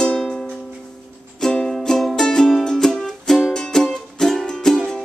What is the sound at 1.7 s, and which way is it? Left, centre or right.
Music, centre.